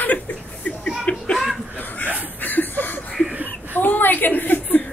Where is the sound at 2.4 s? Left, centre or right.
Left.